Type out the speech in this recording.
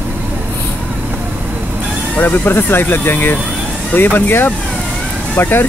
और अब ऊपर से स्लाइस लग जाएंगे। तो ये बन गया बटर।